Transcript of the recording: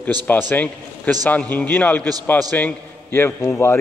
կը սպասենք, 25-ին ալ կը սպասենք եւ յունուարի։